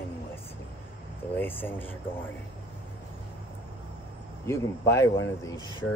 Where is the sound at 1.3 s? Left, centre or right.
Centre.